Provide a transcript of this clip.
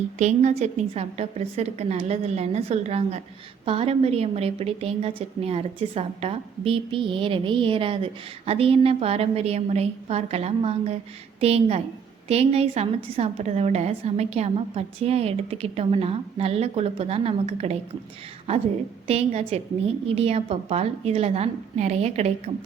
தேங்காய் சட்னி சாப்பிட்டா ப்ரெஷருக்கு நல்லதில்லைன்னு சொல்கிறாங்க. பாரம்பரிய முறைப்படி தேங்காய் சட்னி அரைச்சி சாப்பிட்டா பிபி ஏறவே ஏறாது. அது என்ன பாரம்பரிய முறை, பார்க்கலாம் வாங்க. தேங்காய் சமைச்சு சாப்பிட்றத விட சமைக்காமல் பச்சையாக எடுத்துக்கிட்டோம்னா நல்ல கொழுப்பு தான் நமக்கு கிடைக்கும். அது தேங்காய் சட்னி, இடியாப்ப பால் இதில் தான் நிறைய கிடைக்கும்.